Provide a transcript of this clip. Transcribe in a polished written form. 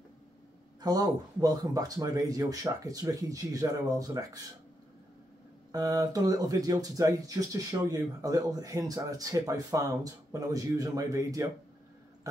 Hello, welcome back to my Radio Shack. It's Ricky G0LZX. I've done a little video today just to show you a little hint and a tip I found when I was using my radio.